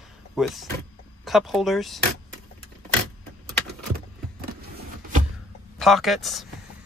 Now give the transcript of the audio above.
with cup holders, pockets,